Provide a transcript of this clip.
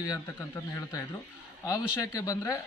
ಅಂತಕ್ಕಂಥದ್ದನ್ನ ಹೇಳ್ತಾ ಇದ್ರು. ಆ ವಿಷಯಕ್ಕೆ ಬಂದರೆ.